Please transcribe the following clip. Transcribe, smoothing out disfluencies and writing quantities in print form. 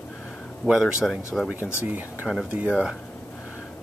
weather setting so that we can see kind of the